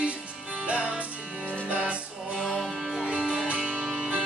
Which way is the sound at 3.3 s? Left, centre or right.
Right.